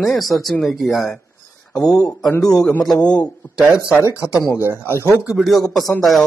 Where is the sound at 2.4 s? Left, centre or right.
Centre.